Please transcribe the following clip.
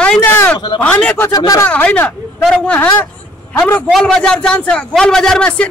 होइन भनेको छ, तर होइन, तर उहाँ हाम्रो गोल बजार जान्छ, गोल बजारमा।